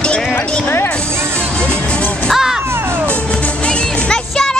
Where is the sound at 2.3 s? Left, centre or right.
Centre.